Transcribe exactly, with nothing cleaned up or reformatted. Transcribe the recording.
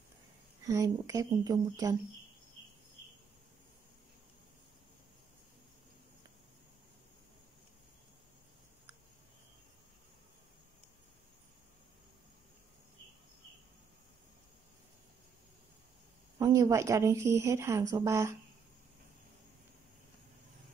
Hai mũi kép cùng chung một chân. Móc như vậy cho đến khi hết hàng số ba.